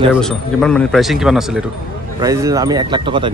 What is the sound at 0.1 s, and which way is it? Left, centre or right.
Speech, centre.